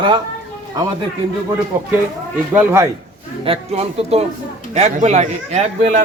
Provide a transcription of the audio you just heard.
আমাদের কেন্দ্রীয় কমিটির পক্ষে ইকবাল ভাই একটু অন্তত এক বেলা।